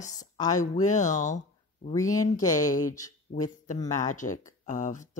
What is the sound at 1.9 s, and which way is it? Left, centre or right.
Speech, centre.